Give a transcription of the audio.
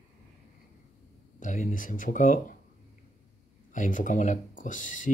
Está bien desenfocado. Ahí enfocamos la cosita.